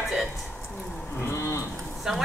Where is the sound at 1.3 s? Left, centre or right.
Left.